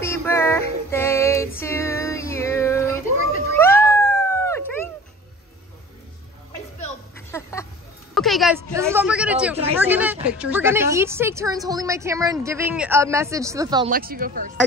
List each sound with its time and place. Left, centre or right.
0.0 s female singing: centre
3.5 s a sound: centre
4.5 s dog: centre
7.2 s a sound: centre
9.8 s a woman's voice: centre
13.8 s speech: right